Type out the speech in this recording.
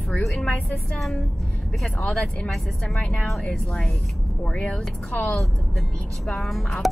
Fruit in my system, because all that's in my system right now is like Oreos. It's called the Beach Bomb.